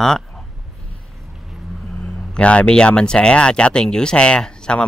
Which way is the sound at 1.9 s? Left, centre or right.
Left.